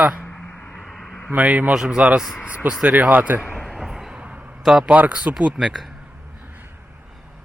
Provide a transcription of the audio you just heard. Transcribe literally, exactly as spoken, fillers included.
Ми її можемо зараз спостерігати. Та парк Супутник.